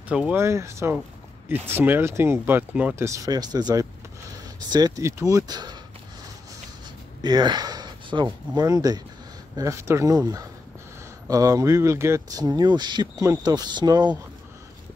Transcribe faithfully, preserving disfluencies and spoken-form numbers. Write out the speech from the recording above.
Away, so it's melting, but not as fast as I said it would. Yeah, so Monday afternoon, um, we will get new shipment of snow.